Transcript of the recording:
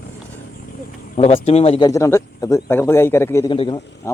നമ്മുടെ ഫസ്റ്റ് മീൻ മജിക്ക് അടിച്ചിട്ടുണ്ട്. അത് തകർത്ത് കൈ കരക്ക് കയറ്റിക്കൊണ്ടിരിക്കുന്നു. ആ.